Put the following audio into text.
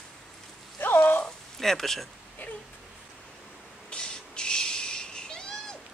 No. Έπεσε.